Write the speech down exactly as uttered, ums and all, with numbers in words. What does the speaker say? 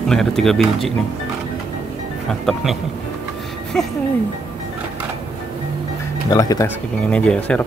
Ini ada tiga biji nih. Mantap nih. Udahlah, kita skipping ini aja ya. Serok.